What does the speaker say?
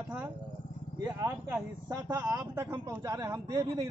था, ये आपका हिस्सा था, आप तक हम पहुंचा रहे हैं, हम दे भी नहीं।